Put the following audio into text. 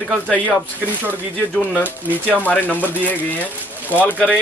Article चाहिए आप screenshot कीजिए, जो नीचे हमारे नंबर दिए गए हैं कॉल करें।